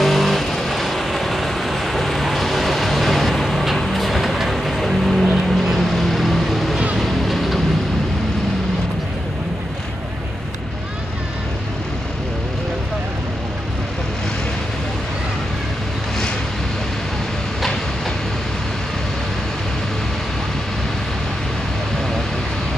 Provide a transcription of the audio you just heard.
(no speech)